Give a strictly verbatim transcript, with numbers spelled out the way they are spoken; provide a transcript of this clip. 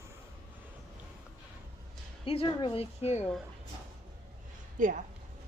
These are really cute. Yeah.